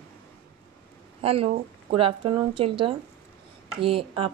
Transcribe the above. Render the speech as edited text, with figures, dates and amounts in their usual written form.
Hello, good afternoon children. ये आप।